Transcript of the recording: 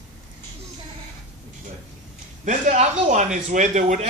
Exactly. Then the other one is where they would